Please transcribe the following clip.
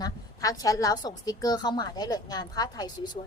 นะทักแชทแล้วส่งสติกเกอร์เข้ามาได้เลยงานผ้าไทยสวยๆ